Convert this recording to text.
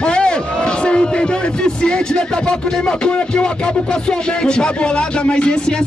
Aê, você entendeu? Eficiente, não é tabaco nem maconha que eu acabo com a sua mente. Não tá bolada, mas esse é